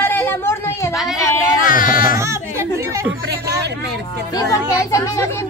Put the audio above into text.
El amor no hay edad. Sí, porque él se mira bien.